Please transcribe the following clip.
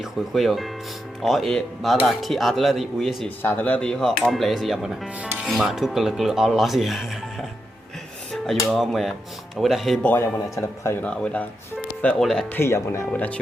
ခွေခွေယော အော်အေ ဘာသာထံအါတလၢသံ အူယ့စံ စးတလၢသံဟီ အီဘျဲးစံယၤမးနီၤ မၤထူကလၢကလၢအီလီၤစံ အယိၤမ့ၢ် အဝဲဒၣ်ဟ့ဘီယၤမးနီၤ ဆၢလၢဖၢယိၤနီၤ အဝဲဒၣ် သၢအိၣ်လၢအထံၣ်ယၤမးနီၤ အဝဲဒၣ်ဆ